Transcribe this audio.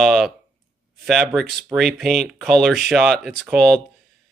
Fabric spray paint, color shot, it's called.